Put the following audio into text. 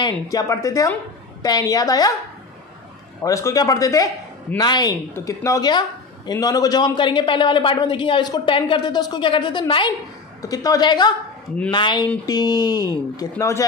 क्या पढ़ते थे हम? 10, याद आया? और इसको क्या पढ़ते थे? 9। तो कितना हो गया? इन दोनों को जब हम करेंगे पहले वाले पार्ट में देखिए, इसको 10 करते थे, उसको क्या करते थे? 9। तो कितना हो जाएगा? 19। कितना हो जाएगा?